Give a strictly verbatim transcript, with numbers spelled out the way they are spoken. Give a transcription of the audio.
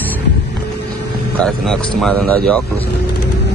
O cara que não é acostumado a andar de óculos, né?